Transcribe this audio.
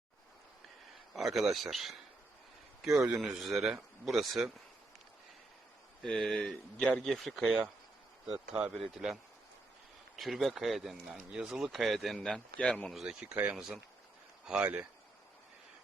Arkadaşlar, gördüğünüz üzere burası Gergefli Kaya da tabir edilen, Türbe Kaya denilen, Yazılı Kaya denilen Germanoz'daki kayamızın hali.